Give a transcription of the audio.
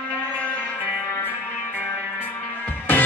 (no speech)